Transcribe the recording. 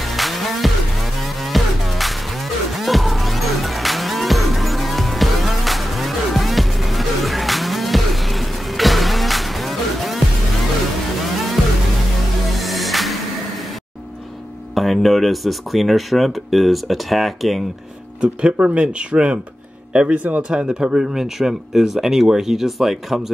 I noticed this cleaner shrimp is attacking the peppermint shrimp. Every single time the peppermint shrimp is anywhere, he just comes